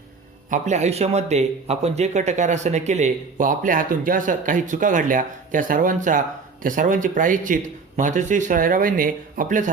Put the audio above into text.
आपल्या आयुष्यामध्ये आपण जे कटकारस्थाने केले व आपल्या हातून ज्या काही चुका घडल्या त्या सर्वांचे प्रायश्चित मातोश्री सोयराबाईंनी आपल्याच.